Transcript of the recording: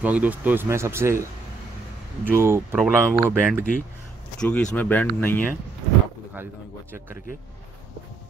क्योंकि दोस्तों इसमें सबसे जो प्रॉब्लम है वो है बैंड की, जो कि इसमें बैंड नहीं है। आपको दिखा देता हूँ एक बार चेक करके।